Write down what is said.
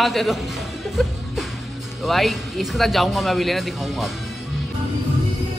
दे दो। तो भाई इसके साथ जाऊंगा मैं अभी लेने, दिखाऊंगा आपको।